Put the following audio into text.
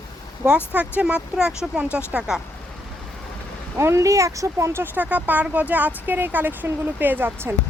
গজ থাকছে মাত্র 150 টাকা, অনলি 150 টাকা পার গজে আজকের এই কালেকশনগুলো পেয়ে যাচ্ছেন।